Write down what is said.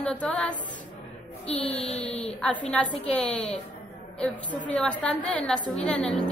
Todas y al final sí que he sufrido bastante en la subida, en el último.